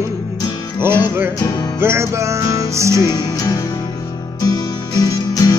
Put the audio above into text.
Over Bourbon Street.